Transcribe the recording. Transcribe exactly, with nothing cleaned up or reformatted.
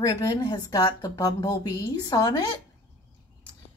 Ribbon has got the bumblebees on it.